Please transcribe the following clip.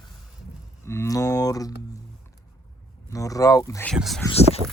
Норау. Я не знаю, що це таке.